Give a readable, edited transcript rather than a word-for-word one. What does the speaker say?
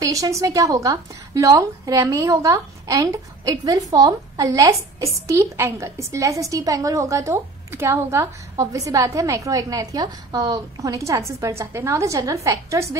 Patients में क्या होगा, लॉन्ग रेमे होगा and it will form a less steep angle. Less steep angle होगा तो क्या होगा, ऑब्वियसली बात है माइक्रोएग्नाथिया होने के चांसेस बढ़ जाते हैं। Now the general factors.